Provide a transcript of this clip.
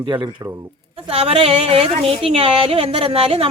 India limited ഉള്ളൂ. അവരെ ഏത് മീറ്റിംഗ് ആയാലും എന്തിരുന്നാലും.